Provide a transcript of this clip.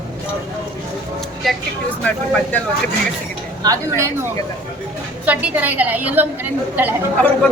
Tactic use ಮಾಡ್ಬಿಟ್ಟು ಮಧ್ಯದಲ್ಲಿ ಹೋದ್ರೆ ಬೇಗ ಸಿಗುತ್ತೆ. ಅದು ಇವಳೇನು ಕಡ್ಡಿ ತರ ಇದ್ದಾಳೆ, ಎಲ್ಲೊಂದ್ ಕಡೆ ನುಗ್ತಾಳೆ. ಅವ್ರಿಗೆ.